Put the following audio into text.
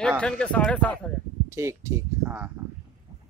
एक ठन के 7,500। ठीक ठीक, हाँ।